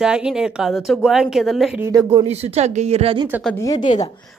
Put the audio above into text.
In ay qaadato go-aankeeda la xidhiidha gooni isutaagga iyo raadinta qadiyadeeda.